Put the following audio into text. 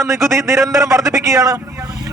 നികുതി നിരന്തരം വർദ്ധിപ്പിക്കുകയാണ്.